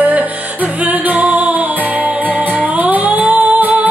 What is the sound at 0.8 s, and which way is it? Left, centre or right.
Music, right.